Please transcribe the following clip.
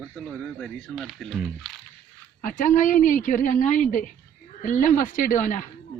ഒരു പരീക്ഷണം നടത്തില്ല. അച്ചങ്ങായി തന്നെയായിരിക്കും. ഒരു ചങ്ങായി ഉണ്ട്, എല്ലാം ഫസ്റ്റ് ഇടുവാനാ.